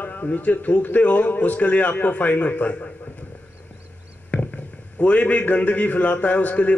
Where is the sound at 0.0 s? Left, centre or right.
Left.